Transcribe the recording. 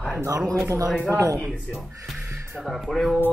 なるほど、なるほど。いいですよ。だからこれを。